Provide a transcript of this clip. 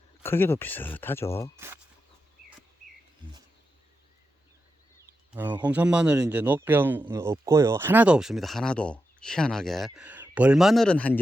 크기도 비슷하죠. 홍산마늘은 이제 녹병 없고요. 하나도 없습니다. 하나도. 희한하게. 벌마늘은 한